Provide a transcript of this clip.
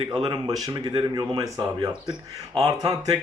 Alırım başımı giderim yoluma hesabı yaptık. Artan tek.